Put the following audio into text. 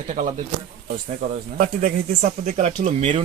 একটা কালার দেখতে কথা কালারটি দেখাইতেছে আপনাদের, কালারটি হলো মেরুন।